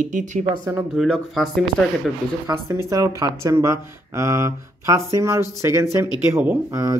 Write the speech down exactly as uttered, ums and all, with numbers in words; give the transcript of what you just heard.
Eighty three পাৰ্চেণ্টক ধৰি লওক first ছেমিষ্টাৰৰ ক্ষেত্ৰত কৈছোঁ, ফাৰ্ষ্ট ছেমিষ্টাৰ আৰু থাৰ্ড চেম বা ফাৰ্ষ্ট চেম আৰু ছেকেণ্ড চেম একে হ'ব।